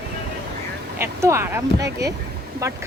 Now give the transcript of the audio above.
এত আরাম লাগে, বাট।